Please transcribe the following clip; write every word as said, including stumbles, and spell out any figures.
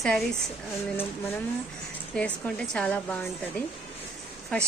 శారీస్ నేను మనము వేసుకుంటే చాలా బాగుంటుంది. ఫస్ట్.